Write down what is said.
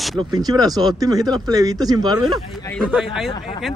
Los pinches brazotes, imagínate las plebitas sin barba, mira. Ahí, gente.